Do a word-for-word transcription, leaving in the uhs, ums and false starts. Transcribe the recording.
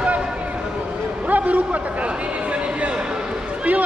Пробуй руку атаковать. Спину.